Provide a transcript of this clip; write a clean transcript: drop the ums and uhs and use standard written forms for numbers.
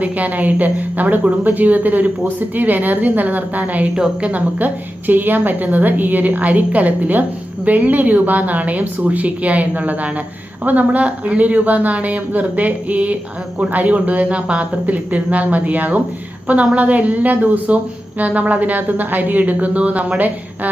ായിട്ട് നമ്മുടെ കുടുംബജീവിതത്തിൽ ഒരു പോസിറ്റീവ് എനർജി നിലനിർത്താനായിട്ടും ഒക്കെ നമുക്ക് ചെയ്യാൻ പറ്റുന്നത് ഈ ഒരു അരിക്കലത്തിൽ വെള്ളി രൂപ നാണയം സൂക്ഷിക്കുക എന്നുള്ളതാണ്. അപ്പോൾ നമ്മൾ വെള്ളി രൂപ നാണയം വെറുതെ ഈ അരി കൊണ്ടുവരുന്ന ആ പാത്രത്തിൽ ഇട്ടിരുന്നാൽ മതിയാകും. അപ്പോൾ നമ്മളത് എല്ലാ ദിവസവും നമ്മളതിനകത്തുനിന്ന് അരി എടുക്കുന്നു, നമ്മുടെ